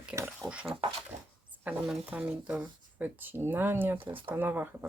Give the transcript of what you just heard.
Takie arkusze z elementami do wycinania. To jest ta nowa chyba.